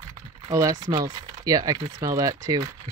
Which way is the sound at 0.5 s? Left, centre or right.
Centre.